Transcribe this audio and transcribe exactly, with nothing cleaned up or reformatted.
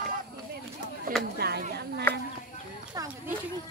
Chân dài dã man. Tao phải đi chứ.